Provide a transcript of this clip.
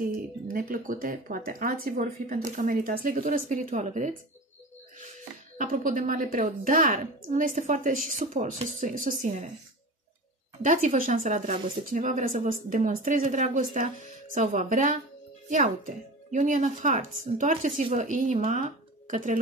Neplăcute, poate alții vor fi, pentru că meritați. Legătură spirituală, vedeți? Apropo de mare preot, dar unde este foarte și suport, susținere. Dați-vă șansa la dragoste. Cineva vrea să vă demonstreze dragostea sau va vrea. Ia uite, Union of Hearts. Întoarceți-vă inima către